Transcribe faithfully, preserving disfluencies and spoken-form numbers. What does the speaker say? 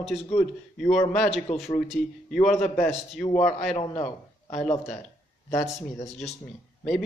Is good. You are magical, Fruity. You are the best. You are, I don't know. I love that. That's me. That's just me. Maybe.